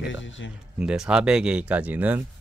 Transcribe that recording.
깨지지. 근데 400A까지는.